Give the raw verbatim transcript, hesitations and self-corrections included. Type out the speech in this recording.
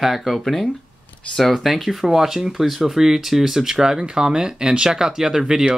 Pack opening. So thank you for watching. Please feel free to subscribe and comment, and check out the other video.